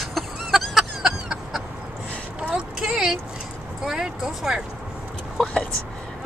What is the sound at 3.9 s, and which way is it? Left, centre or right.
Speech, centre.